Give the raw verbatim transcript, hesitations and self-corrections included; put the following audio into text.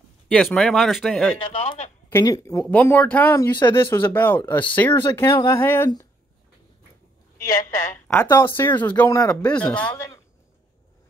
Yes, ma'am, I understand. Uh, And the law Can you, one more time? You said this was about a Sears account I had? Yes, sir. I thought Sears was going out of business. The law.